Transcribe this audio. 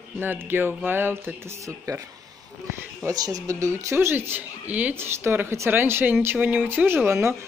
Nat Geo Wild, это супер. Вот сейчас буду утюжить и эти шторы. Хотя раньше я ничего не утюжила, но